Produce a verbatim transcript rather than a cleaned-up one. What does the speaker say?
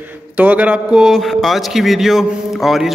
तो अगर आपको आज की वीडियो और ये।